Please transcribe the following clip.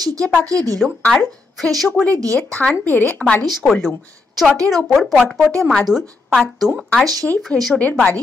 শিকে পাকিয়ে দিলুম আর ফেসোগুলি দিয়ে থান পেরে বালিশ করলুম। চটের ওপর পটপটে মাদুর পাততুম আর সেই ফেসরের বালিশ।